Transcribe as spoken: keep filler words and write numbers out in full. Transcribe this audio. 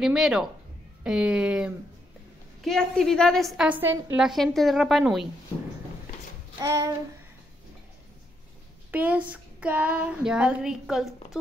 Primero, eh, ¿qué actividades hacen la gente de Rapa Nui? Eh, pesca, Ya. Agricultura.